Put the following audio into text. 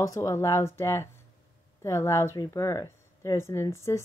Also allows death, that allows rebirth. There is an insistence.